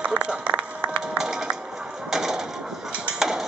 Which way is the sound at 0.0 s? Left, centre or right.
Centre.